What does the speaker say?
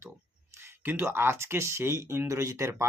কিন্তু আজকে সেই ইন্দ্রজিতের পা।